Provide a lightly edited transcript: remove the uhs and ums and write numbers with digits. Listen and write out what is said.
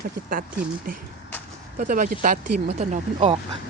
ก็จะตัดถิ่มติ ก็จะว่าจะตัดถิ่มมาตอนนอกมันออก